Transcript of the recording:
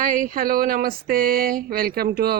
Hi, hello, నమస్తే. Welcome to.